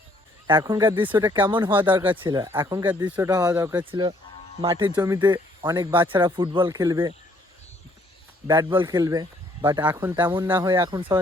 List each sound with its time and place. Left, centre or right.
0.4 s speech: centre
8.4 s speech: centre